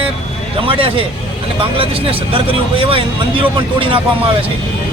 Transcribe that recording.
જમાડ્યા છે અને બાંગ્લાદેશને સદ્ધર કર્યું, એવા મંદિરો પણ તોડી નાખવામાં આવે છે.